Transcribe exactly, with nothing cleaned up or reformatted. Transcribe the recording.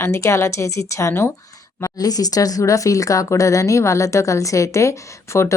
అందుకే అలా చేసి ఇచ్చాను. మళ్ళీ సిస్టర్స్ కూడా ఫీల్ కాకూడదని వాళ్ళతో కలిసి అయితే ఫోటో.